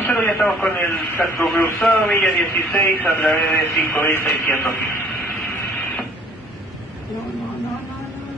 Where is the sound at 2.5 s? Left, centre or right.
Left.